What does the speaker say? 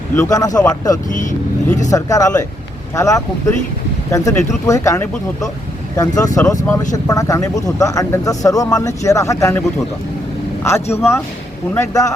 लोकांना असं वाटतं की हे जे सरकार आलं आहे, ह्याला कुठेतरी त्यांचं नेतृत्व हे कारणीभूत होतं, त्यांचं सर्वसमावेशकपणा कारणीभूत होता आणि त्यांचा सर्वमान्य चेहरा हा कारणीभूत होता. आज जेव्हा पुन्हा एकदा